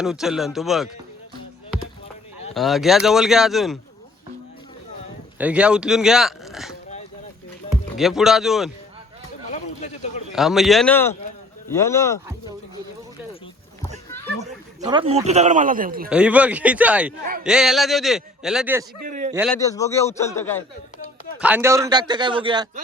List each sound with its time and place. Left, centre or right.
0.0 s a man's voice: centre
2.6 s a man's voice: centre
5.4 s a man's voice: centre
7.9 s a man's voice: centre
9.5 s a sound: left
10.3 s a man's voice: centre
14.8 s a man's voice: centre
16.0 s a man's voice: centre
19.0 s a man's voice: right
19.3 s a man's voice: centre
19.5 s a man's voice: centre
21.3 s a man's voice: centre